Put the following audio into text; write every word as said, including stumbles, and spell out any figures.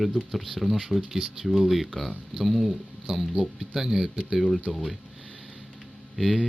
Редуктор все одно швидкість велика, тому там блок питания п'ятивольтовий. І.